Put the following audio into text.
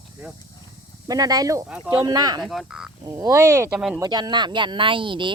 เป็นอะไรลูก จมน้ำ โอ้ย จะแม่นบ่ย่านน้ำย่านในเด้